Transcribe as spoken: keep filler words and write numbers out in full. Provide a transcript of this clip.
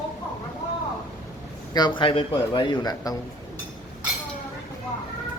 ของนะพ่อ ก็ใครไปเปิดไว้อยู่น่ะต้อง เออไม่รู้อ่ะ